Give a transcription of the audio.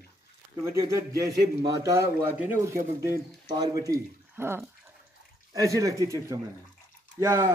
तो मैं देखता जैसे माता वो आते ना, वो क्या बोलते हैं, पार्वती, हाँ, ऐसी लगती थी उस समय में। या।